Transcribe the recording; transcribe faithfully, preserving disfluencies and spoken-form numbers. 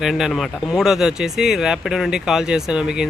రెండు అనమాట. మూడోది వచ్చేసి ర్యాపిడో నుండి కాల్ చేస్తున్నాం మీకు.